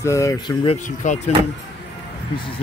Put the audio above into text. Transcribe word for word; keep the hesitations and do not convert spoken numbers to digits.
Uh, some rips and cuts in them, pieces.